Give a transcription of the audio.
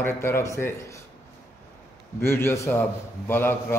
हमारे तरफ से बीडीओ साहब ब्लॉक।